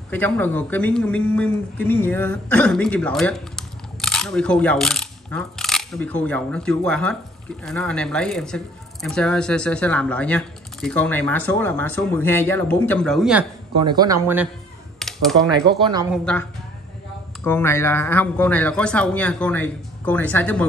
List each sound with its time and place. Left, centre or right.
0.1 s speech: centre
13.8 s speech: centre
15.8 s speech: centre
16.1 s speech: centre